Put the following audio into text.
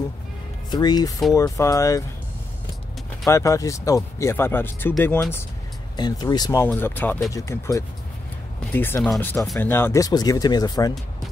3, 4, 5, 5 pouches. Oh yeah, 5 pouches, 2 big ones and 3 small ones up top that you can put decent amount of stuff in. Now, this was given to me as a friend.